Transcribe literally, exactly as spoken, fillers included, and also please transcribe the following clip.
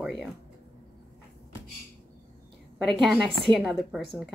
you. But again, I see another person